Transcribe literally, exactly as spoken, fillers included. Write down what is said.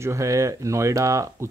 जो है नोएडा।